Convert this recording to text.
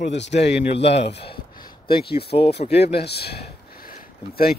For this day and your love. Thank you for forgiveness. And thank